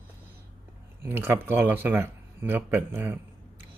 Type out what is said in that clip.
ครับก็ลักษณะเนื้อเป็ดนะครับ